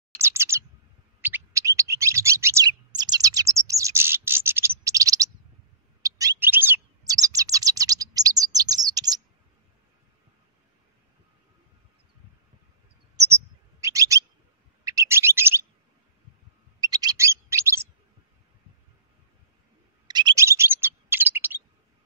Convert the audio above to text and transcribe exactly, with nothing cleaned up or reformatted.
(no speech)